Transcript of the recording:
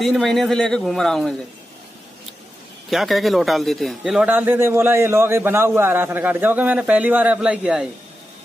3 महीने से लेके घूम रहा हूँ इसे। क्या कह के लौटा देते हैं? ये लौटा देते, बोला ये लॉक बना हुआ है राशन कार्ड, जबकि मैंने पहली बार अप्लाई किया है।